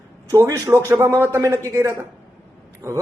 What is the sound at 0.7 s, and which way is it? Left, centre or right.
Speech, right.